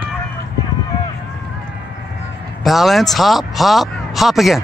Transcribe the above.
Balance, hop, hop, hop again.